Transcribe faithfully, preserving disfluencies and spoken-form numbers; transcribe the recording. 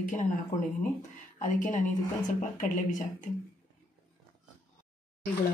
ನಾನು ಹಾಕ್ಕೊಂಡಿದ್ದೀನಿ. ಅದಕ್ಕೆ ನಾನು ಇದಕ್ಕೊಂದು ಸ್ವಲ್ಪ ಕಡಲೆ ಬೀಜ ಹಾಕ್ತೀನಿ.